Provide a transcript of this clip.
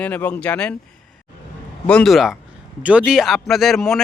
এবং জানেন। বন্ধুরা, যদি আপনাদের মনে